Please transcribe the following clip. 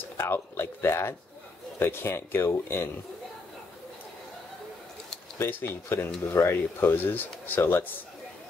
Out like that, but it can't go in. Basically, you put in a variety of poses. So let's.